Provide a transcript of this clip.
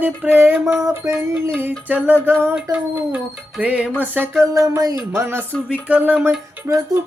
ప్రేమ పెళ్ళి చెలగాటం, ప్రేమ శకలమై మనసు వికలమై బ్రతుకు.